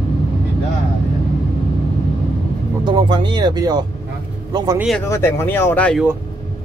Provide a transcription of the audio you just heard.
ปิดได้ ต้องลงฝั่งนี้เลยพี่เดียว ลงฝั่งนี้ก็แต่งฝั่งนี้เอาได้อยู่